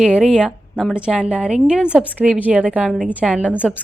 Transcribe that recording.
Share ചെയ്യുക. നമ്മുടെ channel ആരെങ്കിലും സബ്സ്ക്രൈബ് ചെയ്യാതെ കാണുന്നുണ്ടെങ്കിൽ ചാനലൊന്ന് സബ്സ്ക്രൈബ്.